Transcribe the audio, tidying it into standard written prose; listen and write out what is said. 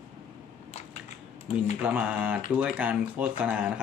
หมิ่นประมาทด้วยการโฆษณานะครั